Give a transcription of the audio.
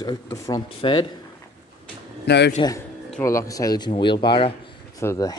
Out the front fed. Now to throw a lock of silage in a wheelbarrow for the